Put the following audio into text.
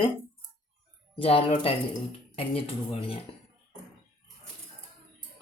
ജാറിലോട്ട് അരിഞ്ഞിട്ട് കൊടുക്കുകയാണ് ഞാൻ.